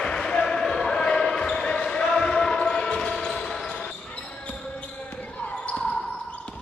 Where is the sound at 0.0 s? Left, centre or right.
Centre.